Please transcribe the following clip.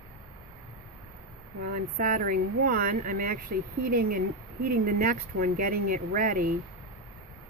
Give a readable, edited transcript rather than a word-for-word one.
While I'm soldering one, I'm actually heating the next one, getting it ready.